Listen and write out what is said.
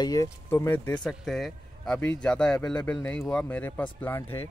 चाहिए तो मैं दे सकते हैं। अभी ज़्यादा अवेलेबल नहीं हुआ, मेरे पास प्लांट है।